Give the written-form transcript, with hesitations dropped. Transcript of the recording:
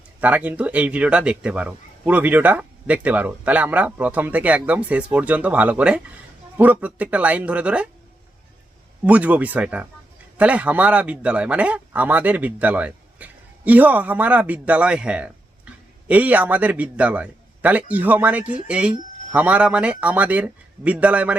তারা কিন্তু এই ভিডিওটা দেখতে পারো, পুরো ভিডিওটা দেখতে পারো। তাহলে আমরা প্রথম থেকে একদম শেষ পর্যন্ত ভালো করে পুরো প্রত্যেকটা লাইন ধরে ধরে বুঝবো বিষয়টা। তাহলে হামারা বিদ্যালয় মানে আমাদের বিদ্যালয়। ইহ হামারা বিদ্যালয় হ্যাঁ, এই আমাদের বিদ্যালয়। তাহলে ইহ মানে কি? এই, হামারা মানে আমাদের, বিদ্যালয় মানে।